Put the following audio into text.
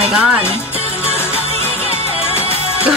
My god.